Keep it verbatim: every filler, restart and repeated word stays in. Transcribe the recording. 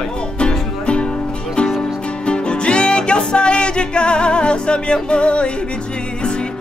O dia em que eu saí de casa, minha mãe me disse: